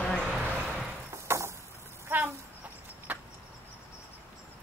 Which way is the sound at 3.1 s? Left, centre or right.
Right.